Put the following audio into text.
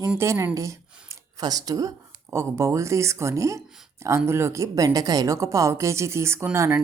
ఇంతేనండి. ఫస్ట్ ఒక బౌల్ తీసుకొని అందులోకి బెండకాయలు ఒక పావు కేజీ తీసుకున్నానండి.